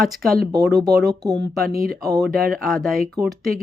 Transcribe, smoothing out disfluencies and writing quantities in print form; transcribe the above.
আজকাল বড় বড় কোম্পানির অর্ডার আদায় করতে।